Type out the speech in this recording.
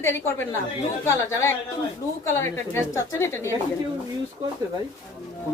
দেরি করবেন না। ব্লু কালার, যারা একদম ব্লু কালার একটা ড্রেস চাচ্ছেন, এটা নিয়ে নেবেন। ইউজ করতে ভাই।